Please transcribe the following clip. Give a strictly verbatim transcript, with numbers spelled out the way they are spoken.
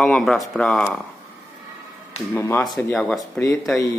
Um abraço para irmã Márcia de Águas Pretas e